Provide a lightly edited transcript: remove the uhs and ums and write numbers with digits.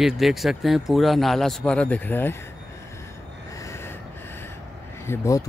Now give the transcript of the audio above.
ये देख सकते हैं पूरा नालासोपारा दिख रहा है। ये बहुत